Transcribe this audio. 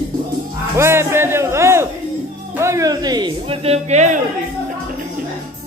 Ué, perdeu não? Oi, meu Deus, você o quê, meu Deus?